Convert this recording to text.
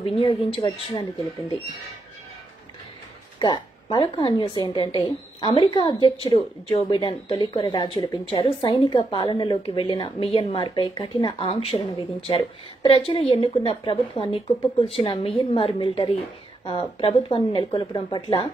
వినియోగించవచ్చు అని తెలిపింది. మరొక న్యూస్ ఏంటంటే అమెరికా అధ్యక్షుడు జో బైడెన్ తొలికొరడా జులిపించారు. సైనిక పాలనలోకి వెళ్లిన మియన్మార్పై కఠిన ఆంక్షలను విధించారు. ప్రజలు ఎన్నుకున్న ప్రభుత్వాన్ని కుప్పకూల్చిన మియన్మార్ మిలిటరీ ప్రభుత్వాన్ని నెలకొల్పడం పట్ల